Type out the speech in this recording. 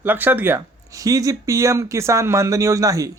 लक्षात घ्या, ही जी PM किसान मानधन योजना आहे.